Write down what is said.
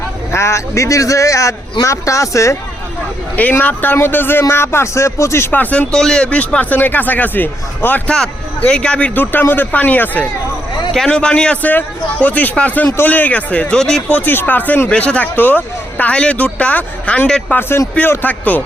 দিদির যে মাপটা আছে, এই মাপটার মধ্যে যে মাপ আছে 25% তলিয়ে 20%-এর কাছাকাছি, অর্থাৎ এই গাভীর দুধটার মধ্যে পানি আছে। কেন পানি আছে? 25% তলিয়ে গেছে। যদি 25% বেশি থাকতো তাহলে দুধটা 100% পিওর থাকতো।